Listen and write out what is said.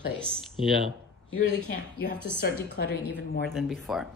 Place. Yeah. You really can't. You have to start decluttering even more than before.